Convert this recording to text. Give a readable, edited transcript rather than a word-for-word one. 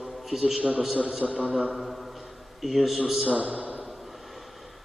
Fizycznego serca Pana Jezusa.